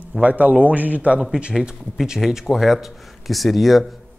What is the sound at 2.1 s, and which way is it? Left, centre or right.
Speech, centre.